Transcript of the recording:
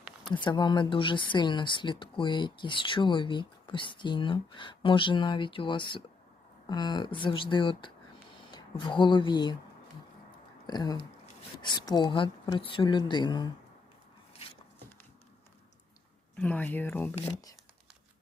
За вами дуже сильно слідкує якийсь чоловік постійно. Може, навіть у вас завжди от в голові спогад про цю людину. Магію роблять.